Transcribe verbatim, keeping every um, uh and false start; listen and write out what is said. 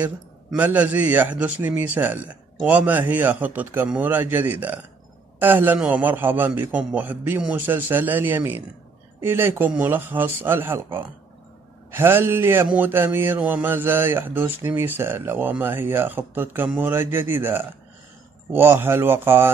ما الذي يحدث لميسال؟ وما هي خطة كمورة الجديدة؟ أهلا ومرحبا بكم محبي مسلسل اليمين، إليكم ملخص الحلقة. هل يموت أمير؟ وماذا يحدث لميسال؟ وما هي خطة كمورة الجديدة؟ وهل وقع؟